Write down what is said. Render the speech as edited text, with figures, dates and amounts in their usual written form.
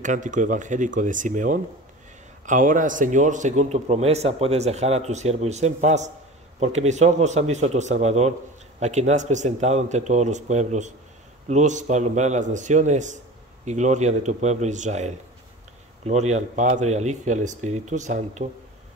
Cántico evangélico de Simeón. Ahora, Señor, según tu promesa, puedes dejar a tu siervo irse en paz, porque mis ojos han visto a tu Salvador, a quien has presentado ante todos los pueblos, luz para alumbrar las naciones y gloria de tu pueblo Israel. Gloria al Padre, al Hijo y al Espíritu Santo.